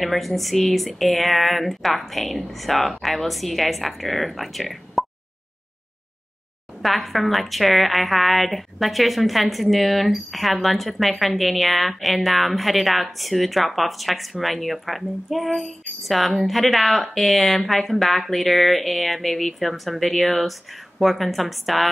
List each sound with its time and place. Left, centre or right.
0.0 s a woman's voice: centre
6.8 s a woman's voice: centre